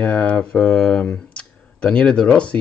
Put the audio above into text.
Have Daniele De Rossi.